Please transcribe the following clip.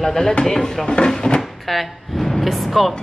Da là dentro. Ok, che scotta.